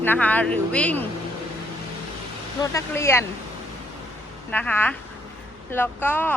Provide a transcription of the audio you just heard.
นะคะ หรือวิ่ง รถนักเรียน นะคะ แล้วก็